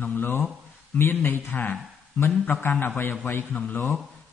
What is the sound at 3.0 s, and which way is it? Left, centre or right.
Speech, left.